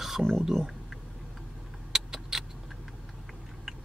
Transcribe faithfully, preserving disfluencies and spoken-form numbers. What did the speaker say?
חמוד הוא.